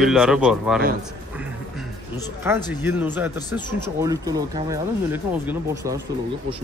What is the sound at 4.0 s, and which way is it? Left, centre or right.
Speech, centre.